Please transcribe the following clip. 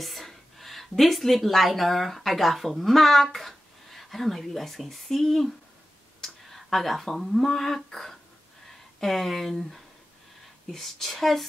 This lip liner I got from MAC. I don't know if you guys can see. I got from MAC, and it's chest.